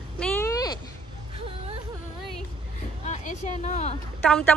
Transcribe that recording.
นี่ เฮ้ย เอเชียเนาะ จำ